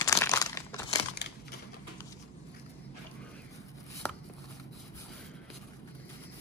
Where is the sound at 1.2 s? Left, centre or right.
Left.